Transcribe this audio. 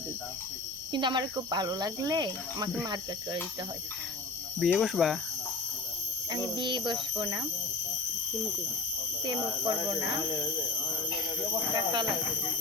কিন্তু আমার খুব ভালো লাগলে আমাকে মার্কেট করে দিতে হয়। বিয়ে বসবা? আমি বিয়ে বসবো না, প্রেমও করবো না, টাকা লাগবে।